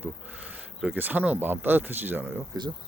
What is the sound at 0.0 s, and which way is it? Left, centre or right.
Speech, centre.